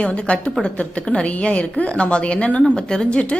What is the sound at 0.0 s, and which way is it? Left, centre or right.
A woman's voice, left.